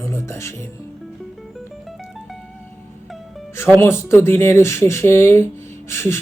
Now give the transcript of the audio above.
বনলতা সেন। সমস্ত দিনের শেষে।